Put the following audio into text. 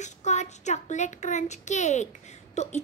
Scotch chocolate crunch cake. तो.